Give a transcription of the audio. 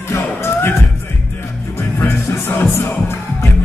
Yo, your gems ain't deaf, you ain't fresh, you're so-so.